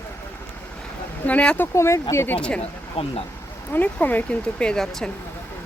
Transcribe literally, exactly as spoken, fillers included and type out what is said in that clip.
মানে এত কমে দিয়ে দিচ্ছেন, কম দাম, অনেক কমে কিন্তু পেয়ে যাচ্ছেন।